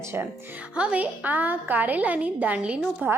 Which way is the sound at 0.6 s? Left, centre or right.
Centre.